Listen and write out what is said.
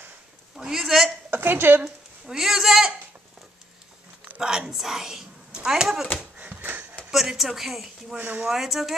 We'll use it. Okay, Jim. We'll use it. Bonsai. I have a... But it's okay. You want to know why it's okay?